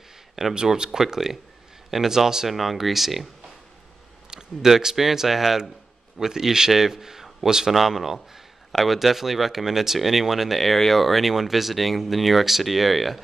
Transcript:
and absorbs quickly, and it's also non-greasy. The experience I had with eShave was phenomenal. I would definitely recommend it to anyone in the area or anyone visiting the New York City area.